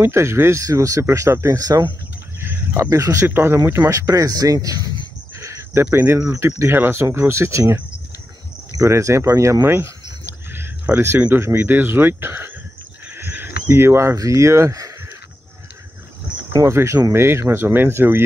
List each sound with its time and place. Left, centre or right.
0.0 s speech: right
1.6 s speech: right
2.4 s a sound: right
2.8 s speech: right
3.3 s speech: right
4.1 s speech: right
5.4 s cricket: right
6.1 s speech: right
8.7 s speech: right
10.5 s a sound: right
11.5 s speech: right
16.5 s speech: right